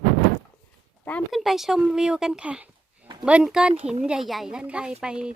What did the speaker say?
ตามขึ้นไปชมวิวกันค่ะ บนก้อนหินใหญ่ๆนะคะไป